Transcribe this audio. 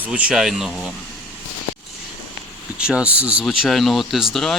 Під час звичайного тест-драйву.